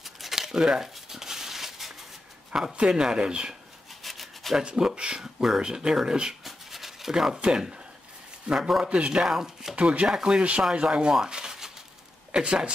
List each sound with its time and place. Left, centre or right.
0.0 s a sound: centre
2.5 s speech: centre
4.0 s rub: centre
4.6 s speech: right
6.4 s a sound: centre
7.3 s speech: right
8.5 s speech: centre
8.8 s speech: right
9.3 s speech: centre
9.8 s speech: right
10.0 s speech: centre